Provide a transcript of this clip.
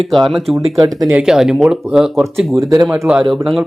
കാരണം ചൂണ്ടിക്കാട്ടി തന്നെയായിരിക്കും അനുമോൾ കുറച്ച് ഗുരുതരമായിട്ടുള്ള ആരോപണങ്ങൾ.